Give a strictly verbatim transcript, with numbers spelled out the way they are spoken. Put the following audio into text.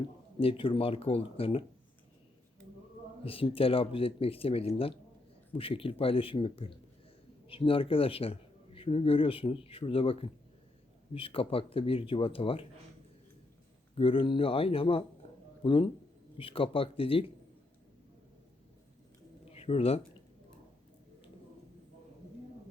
Ne tür marka olduklarını isim telaffuz etmek istemediğimden bu şekil paylaşım yapıyorum. Şimdi arkadaşlar şunu görüyorsunuz. Şurada bakın. Üst kapakta bir cıvata var. Görünümü aynı ama bunun üst kapakta değil. Şurada.